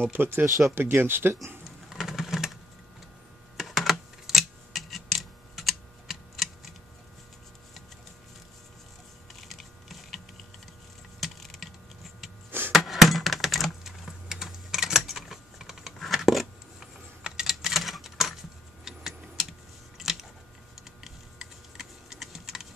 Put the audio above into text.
We'll put this up against it.